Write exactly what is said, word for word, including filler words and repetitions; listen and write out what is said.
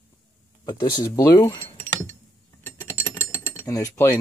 But this is blue, and there's plenty.